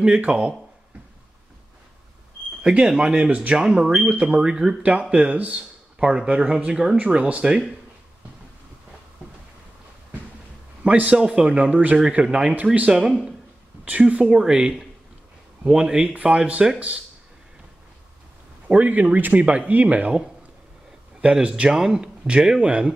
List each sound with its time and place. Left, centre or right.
0.3 s speech: centre
2.8 s a man's voice: centre
10.8 s a man's voice: right
11.1 s a man's voice: centre
18.7 s a man's voice: right